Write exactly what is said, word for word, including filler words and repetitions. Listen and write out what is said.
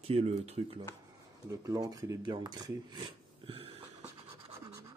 Qui est le truc là? L'encre, il est bien ancré.